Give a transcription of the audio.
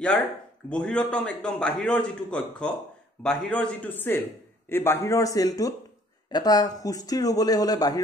ইয়াৰ বহিৰতম একদম বাহিৰৰ যিটো কক্ষ, বাহিৰৰ যিটো চেল, এই বাহিৰৰ চেলটোত এটা সুস্থিৰ হ'বলৈ হ'লে বাহিৰৰ।